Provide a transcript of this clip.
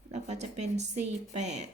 แล้วก็จะเป็น48